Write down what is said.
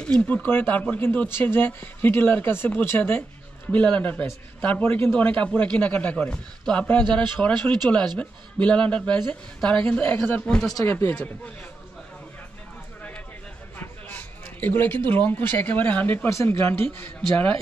Input করে, তারপর কিন্তু হচ্ছে যে রিটেলার কাছে পৌঁছে দেয় বিলাল এন্টারপ্রাইজ। তারপরে কিন্তু অনেক আপুরা কেনাকাটা করে। তো আপনারা যারা সরাসরি চলে আসবেন বিলাল এন্টারপ্রাইজে, তারা কিন্তু 1050 টাকায় পেয়ে যাবেন। এগুলো কিন্তু রং কষ একেবারে 100% গ্যারান্টি। যারা